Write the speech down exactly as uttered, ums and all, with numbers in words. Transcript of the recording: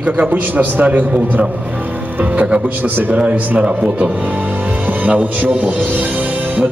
Как обычно, встали утром, как обычно, собирались на работу, на учебу.